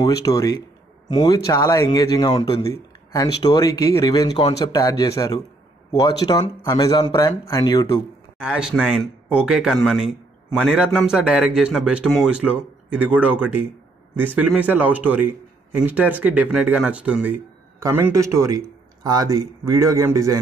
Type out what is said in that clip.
Movie story. Movie చాలా ఎంగేజింగ్గా ఉంటుంది and స్టోరీకి revenge concept add చేశారు. Watch it on Amazon Prime and YouTube. #9 OK Kanmani. Mani Ratnam sir direct చేసిన best మూవీస్లో ఇది కూడా ఒకటి. This film is a love story. యంగ్స్టర్స్కి డెఫినెట్గా నచ్చుతుంది. Coming to story, Aadi video game design.